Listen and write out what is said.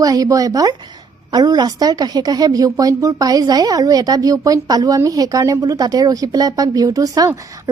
আহিব এবাৰ। আৰু ৰাস্তাৰ কাষে কাষে ভিউ পইণ্টবোৰ পাই যায় আৰু এটা ভিউ পইণ্ট পালোঁ আমি, সেইকাৰণে বোলো তাতে ৰখি পেলাই এপাক ভিউটো চাওঁ।